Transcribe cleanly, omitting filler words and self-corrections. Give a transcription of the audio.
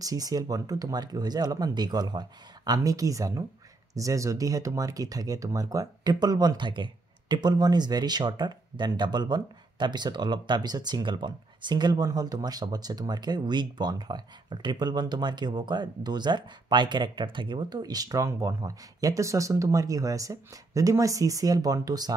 CCl বণ্ডটো তোমাৰ কি হৈ যায়? অলপমান দীঘল হয়। আমি কি জানো যে যদিহে তোমাৰ কি থাকে, তোমাৰ কোৱা, ট্ৰিপল বণ্ড থাকে, triple bond is very shorter than double bond, তাৰপিছত অলপ, তাৰপিছত single bond. Single bond হ'ল তোমাৰ চবতছে তোমাৰ কি হয়, উইক বণ্ড হয়। আৰু ট্ৰিপল বণ্ড তোমাৰ কি হ'ব কোৱা? Those are পাই কেৰেক্টাৰ থাকিব, তো ষ্ট্ৰং বণ্ড হয়। ইয়াতে চোৱাচোন, তোমাৰ কি হৈ আছে, যদি মই CCl বণ্ডটো চাওঁ।